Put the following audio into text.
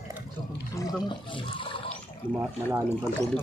Malalim pa ang tubig.